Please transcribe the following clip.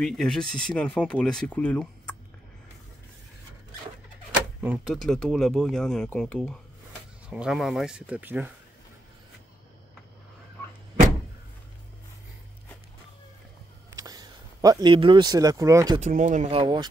Puis il y a juste ici dans le fond pour laisser couler l'eau. Donc tout le tour là-bas, regarde, il y a un contour. Ils sont vraiment nice ces tapis-là. Ouais, les bleus, c'est la couleur que tout le monde aimerait avoir, je